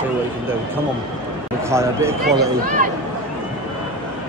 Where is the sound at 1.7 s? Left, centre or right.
Centre.